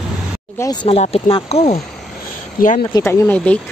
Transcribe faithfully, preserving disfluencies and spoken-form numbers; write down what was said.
Guys, malapit na ako. Yan, nakita nyo may bakery.